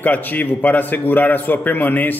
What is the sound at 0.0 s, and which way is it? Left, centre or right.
A man's voice, left.